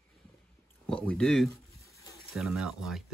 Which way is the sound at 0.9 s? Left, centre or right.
Centre.